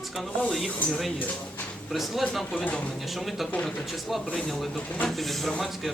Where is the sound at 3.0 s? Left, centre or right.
Centre.